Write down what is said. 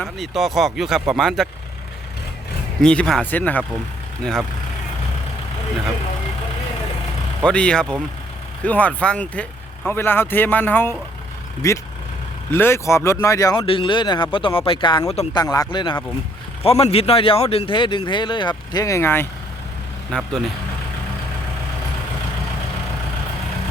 นี่ต่อคอกอยู่ครับ ประมาณจัก 25 เซนนะครับผมนี่ครับ นะครับ พอดีครับผม คือหอดฟังเทเฮาเวลาเฮาเทมันเฮา วิด เลยขอบรถน้อยเดียวเฮาดึงเลยนะครับบ่ต้องเอาไปกลางบ่ต้องตั้งหลักเลยนะครับผมเพราะมันวิดน้อยเดียวเฮาดึงเทดึงเทเลยครับ เทง่ายๆ นะครับตัวนี้